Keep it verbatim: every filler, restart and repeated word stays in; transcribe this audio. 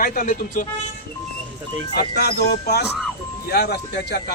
काय चाललंय तुमचं? आता जवळपास या रस्त्याच्या.